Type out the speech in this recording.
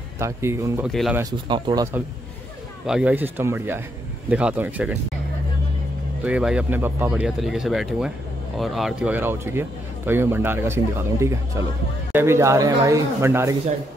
ताकि उनको अकेला महसूस ना हो थोड़ा सा भी। बाकी भाई सिस्टम बढ़िया है, दिखाता हूँ एक सेकंड। तो ये भाई अपने पप्पा बढ़िया तरीके से बैठे हुए हैं और आरती वगैरह हो चुकी है। तो अभी मैं भंडारे का सीन दिखाता हूँ, ठीक है। चलो अभी जा रहे हैं भाई भंडारे की साइड।